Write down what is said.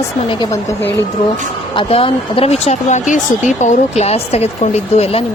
ಮನೆಗೆ ಬಂದು ಹೇಳಿದ್ರು. ಅದರ ವಿಚಾರವಾಗಿ ಸುದೀಪ್ ಅವರು ಕ್ಲಾಸ್ ತೆಗೆದುಕೊಂಡಿದ್ದು ಎಲ್ಲ.